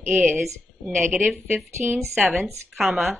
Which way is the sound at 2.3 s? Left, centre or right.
Centre.